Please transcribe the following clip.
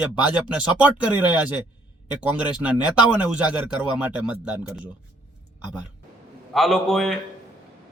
ભાજપને સપોર્ટ કરી રહ્યા છે એ કોંગ્રેસના નેતાઓને ઉજાગર કરવા માટે મતદાન કરજો. આભાર. આ લોકોએ.